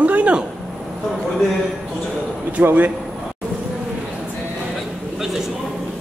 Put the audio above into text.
階なの？多分これで到着だと思う。一番上。はい、はい、。